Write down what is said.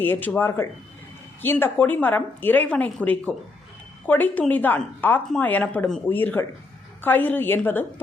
ஏற்றுவார்கள். இந்த கொடிமரம் இறைவனை குறிக்கும். கொடித்துணிதான் ஆத்மா எனப்படும் உயிர்கள். கயிறு என்பது.